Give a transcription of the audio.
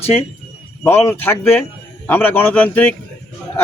বল থাকবে। আমরা গণতান্ত্রিক।